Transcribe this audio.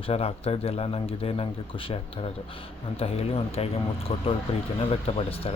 ಹುಷಾರಾಗ್ತಾ ಇದೆಯಲ್ಲ, ನಂಗೆ ಖುಷಿ ಆಗ್ತಾ ಇರೋದು ಅಂತ ಹೇಳಿ ಒಂದು ಕೈಗೆ ಮುತ್ತು ಕೊಟ್ಟು ಅವಳ ಪ್ರೀತಿನ ವ್ಯಕ್ತಪಡಿಸ್ತಾಳೆ.